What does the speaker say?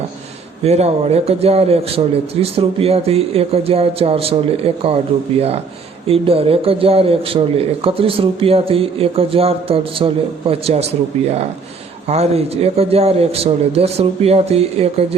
વેરાવળ 1130 રૂપિયાથી 1451 રૂપિયા. ઈડર 1131 રૂપિયાથી 1350 રૂપિયા. હારીજ 1110 રૂપિયાથી એક